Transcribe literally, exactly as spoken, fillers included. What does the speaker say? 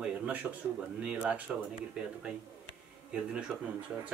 हेर्न सक्छु भन्ने लाग्छ भने कृपया तपाईँ हेरिदिन सक्नुहुन्छ।